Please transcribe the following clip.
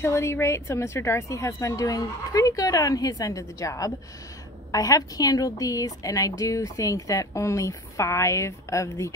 Fertility rate, so Mr. Darcy has been doing pretty good on his end of the job. I have candled these, and I do think that only 5 of the